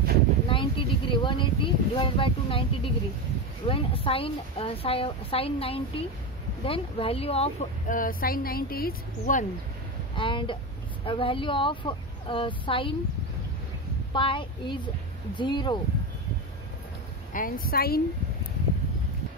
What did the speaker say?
90 degree, 180 divided by 2, 90 degree. When sine 90, then value of sine 90 is 1 and value of sine pi is 0 and sine.